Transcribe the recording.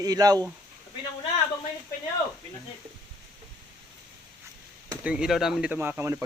Ilaw. Sabi na muna, habang mainit pa niyo. Ito yung ilaw namin dito, mga kamanoy.